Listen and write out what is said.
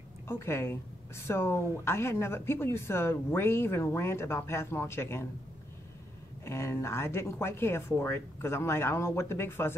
Okay, so I had never, people used to rave and rant about Pathmark chicken, and I didn't quite care for it because I'm like, I don't know what the big fuss